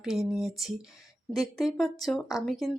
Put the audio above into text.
পেয়ে নিয়েছি। দেখতেই পাচ্ছ আমি কিন্তু।